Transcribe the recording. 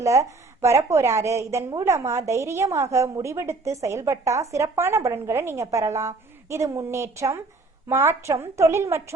வரப்போறாரு. இதன் மூலமா தைரியமாக முடிவெடுத்து செயல்பட்டா சிறப்பான பலன்களை நீங்க பெறலாம். இது முன்னேற்றம், மாற்றம், தொழில் மற்றும்